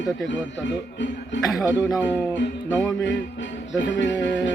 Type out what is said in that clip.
ತೆಗುವಂಥದ್ದು. ಅದು ನಾವು ನವಮಿ, ದಶಮಿ.